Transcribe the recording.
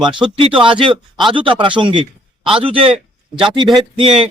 সত্যি তো আজও তা প্রাসঙ্গিক। আজও যে জাতিভেদ নিয়ে।